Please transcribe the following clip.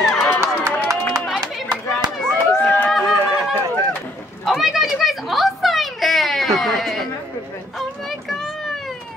My favorite color. Oh my god, you guys all signed it! Oh my god.